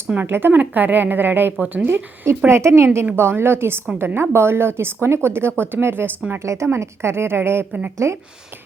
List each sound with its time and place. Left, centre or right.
0.2 s a woman's voice: right
0.5 s a woman's voice: right
2.5 s a woman's voice: right
6.4 s a woman's voice: right
6.7 s a woman's voice: right
8.0 s speech: right